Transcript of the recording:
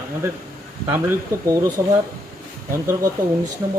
আমাদের তাম্রলিপ্ত পৌরসভার অন্তর্গত 19 নম্বর।